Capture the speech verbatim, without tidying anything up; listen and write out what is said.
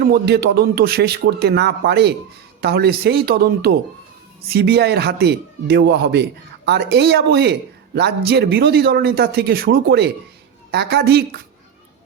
মধ্যে তদন্ত শেষ করতে না পারে, তাহলে সেই তদন্ত সিবিআইয়ের হাতে দেওয়া হবে। আর এই আবহে রাজ্যের বিরোধী দলনেতা থেকে শুরু করে একাধিক।